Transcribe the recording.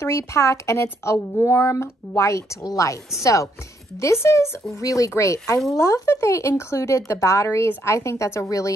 3-pack, and it's a warm white light. So this is really great. I love that they included the batteries. I think that's a really